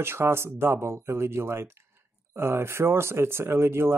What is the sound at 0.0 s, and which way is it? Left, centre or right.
Speech, right.